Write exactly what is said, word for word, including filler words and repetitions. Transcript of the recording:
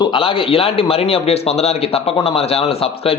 అలాగే ఇలాంటి మరిన్ని అప్డేట్స్ పొందడానికి తప్పకుండా మన ఛానల్ సబ్స్క్రైబ్.